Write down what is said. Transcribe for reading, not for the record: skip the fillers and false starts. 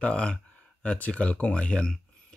Ta a chi kalkawngah hian.